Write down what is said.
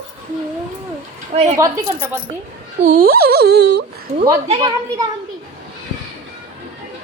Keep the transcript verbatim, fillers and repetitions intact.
ওই বদ্দি কোনটা বদ্দি? বদ্দি। হাম্পি দা হাম্পি।